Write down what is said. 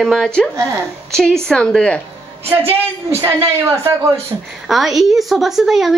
Semacığım? He. Çeyiz sandığı. İşte ceyiz işte ne varsa koysun. Aa iyi, sobası da yanıyor.